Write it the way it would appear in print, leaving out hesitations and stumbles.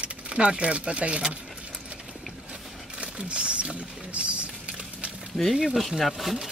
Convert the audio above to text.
Not rib, but you know. You can see this. Did you give us napkin?